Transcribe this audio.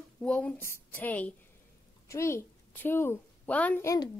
Won't Stay. 3, 2, 1 and